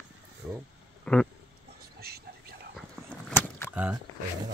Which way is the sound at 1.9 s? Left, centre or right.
Right.